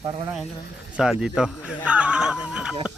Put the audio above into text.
Parang ng entrance. Saan dito?